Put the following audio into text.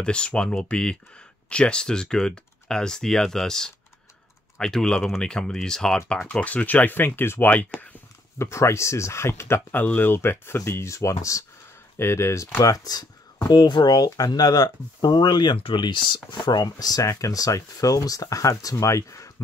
This one will be just as good as the others. I do love them when they come with these hardback books, which I think is why the price is hiked up a little bit for these ones. It is. But overall, another brilliant release from Second Sight Films to add to my